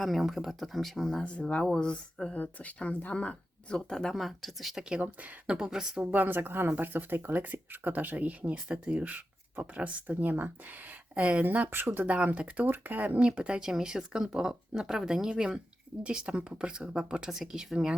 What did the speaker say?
Ją chyba to tam się nazywało, coś tam dama, złota dama, czy coś takiego. No po prostu byłam zakochana bardzo w tej kolekcji. Szkoda, że ich niestety już po prostu nie ma. Naprzód dałam tekturkę. Nie pytajcie mnie się skąd, bo naprawdę nie wiem. Gdzieś tam po prostu chyba podczas jakiejś wymiany.